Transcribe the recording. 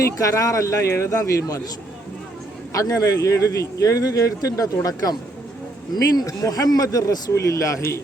ഈ കരാറെല്ലാം എഴുതാൻ തീരുമാനിച്ചു. അങ്ങനെ എഴുത്തിന്റെ തുടക്കം മിൻ മുഹമ്മദ് റസൂലില്ലാഹി.